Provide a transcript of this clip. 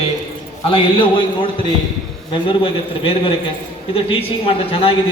ಅಲ್ಲ, ಎಲ್ಲೋ ಹೋಗಿ ನೋಡ್ತೀರಿ, ಬೆಂಗಳೂರಿಗೆ ಹೋಗಿರ್ತೀರಿ, ಬೇರೆ ಬೇರೆ. ಇದು ಟೀಚಿಂಗ್ ಮಾಡಿದ್ರೆ ಚೆನ್ನಾಗಿದೆ.